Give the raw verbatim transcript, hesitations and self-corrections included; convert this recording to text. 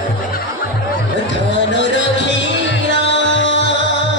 କଥା ନ ରଖିଲା।